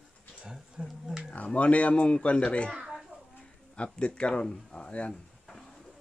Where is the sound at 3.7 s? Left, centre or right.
Left.